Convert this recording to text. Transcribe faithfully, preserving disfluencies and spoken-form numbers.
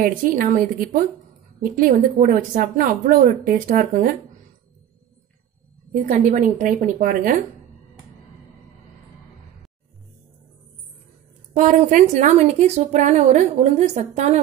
ஆயிடுச்சு. நாம் இதுக்கு இப்போ இட்லி வந்து கூட வச்சு சாப்பிட்டோம்னா அவ்வளோ ஒரு டேஸ்ட்டாக இருக்குங்க. இது கண்டிப்பாக நீங்கள் ட்ரை பண்ணி பாருங்கள். பாருங்கள் ஃப்ரெண்ட்ஸ், நாம் இன்றைக்கி சூப்பரான ஒரு உளுந்து சத்தான